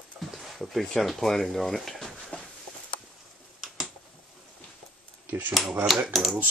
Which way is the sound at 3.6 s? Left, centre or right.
Centre.